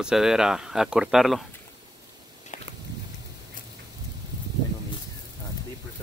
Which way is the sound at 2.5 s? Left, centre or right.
Left.